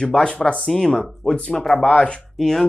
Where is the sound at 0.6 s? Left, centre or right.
Centre.